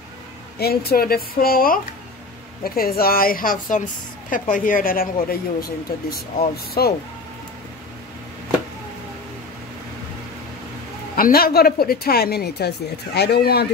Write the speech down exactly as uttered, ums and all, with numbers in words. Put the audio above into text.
Into the flour, because I have some pepper here that I'm going to use into this also. I'm not going to put the thyme in it as yet. I don't want it.